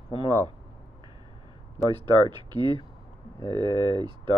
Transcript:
Vamos lá, ó. Dá o start aqui.